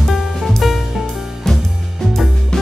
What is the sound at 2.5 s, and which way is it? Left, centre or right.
Music, centre.